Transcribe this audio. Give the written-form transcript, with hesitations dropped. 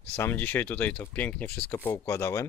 Sam dzisiaj tutaj to pięknie wszystko poukładałem.